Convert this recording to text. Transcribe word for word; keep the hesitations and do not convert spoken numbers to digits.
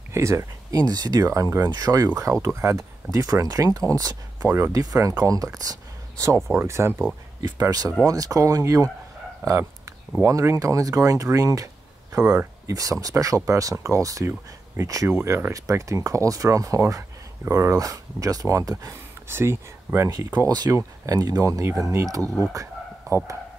Hey there, in this video I'm going to show you how to add different ringtones for your different contacts. So for example, if person one is calling you, uh, one ringtone is going to ring. However, if some special person calls to you, which you are expecting calls from, or you just want to see when he calls you and you don't even need to look up.